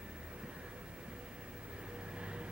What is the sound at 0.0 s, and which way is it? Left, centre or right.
Vehicle, right.